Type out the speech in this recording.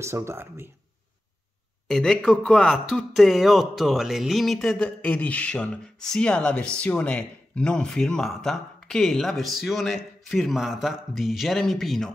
Salutarvi. Ed ecco qua tutte e otto le limited edition, sia la versione non firmata che la versione firmata di Yeremy Pino.